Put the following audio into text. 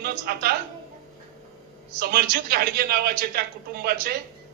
आता समरजित घाटगे नावाचे त्या कुटुंबाचे.